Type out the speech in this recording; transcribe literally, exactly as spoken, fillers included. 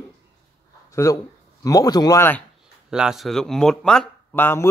Sử dụng mỗi một thùng loa này là sử dụng một bát ba mươi.